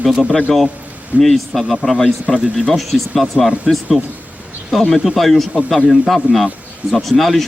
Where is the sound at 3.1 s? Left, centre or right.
Centre.